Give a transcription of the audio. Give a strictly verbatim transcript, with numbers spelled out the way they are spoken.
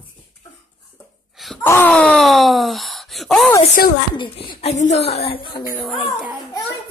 Oh, oh, it still landed. I don't know how that landed like that.